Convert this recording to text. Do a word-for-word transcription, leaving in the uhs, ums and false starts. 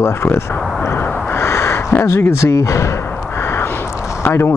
Left with. As you can see, I don't